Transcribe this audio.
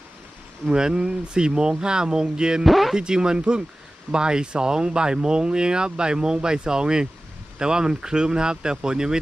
เหมือน4 โมง5 โมงเย็นที่จริงมันเพิ่งบ่าย 2บ่ายโมงเองครับบ่ายโมงบ่าย 2เอง แต่ว่ามันครึ้มนะครับ แต่ฝนยังไม่